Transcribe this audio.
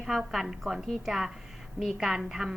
เข้ากันก่อนที่จะมีการทำ